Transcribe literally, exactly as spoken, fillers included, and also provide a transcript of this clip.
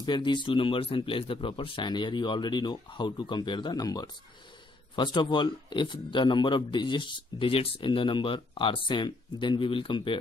Compare these two numbers and place the proper sign. Here you already know how to compare the numbers. First of all, if the number of digits digits in the number are same, then we will compare.